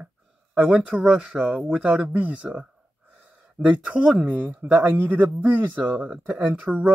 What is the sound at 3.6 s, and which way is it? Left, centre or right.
Speech, centre.